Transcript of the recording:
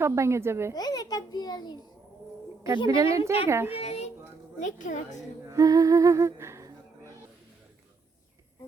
সব ভেঙে যাবে। কাঠবিড়ালির জায়গা। লেখা রাখছি।